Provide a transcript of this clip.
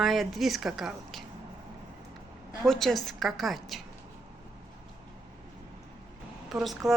Має дві скакалки. Хоче скакати. Порозкладала.